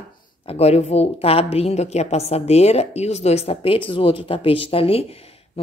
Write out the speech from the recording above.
Agora, eu vou tá abrindo aqui a passadeira e os dois tapetes, o outro tapete tá ali.